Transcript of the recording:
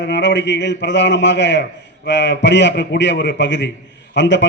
நடவடிக்கைகளில் பிரதானமாக பணியாற்றக்கூடிய ஒரு பகுதி. அந்த.